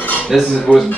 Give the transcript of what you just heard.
This was